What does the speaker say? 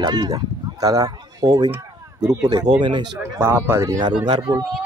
La vida. Cada joven, grupo de jóvenes va a apadrinar un árbol.